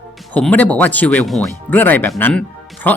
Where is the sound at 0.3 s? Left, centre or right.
Centre.